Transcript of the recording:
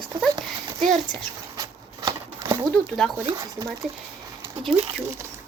Сказати, ТРЦшку. Буду туди ходити, знімати YouTube.